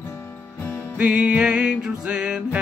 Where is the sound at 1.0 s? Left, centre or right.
Centre.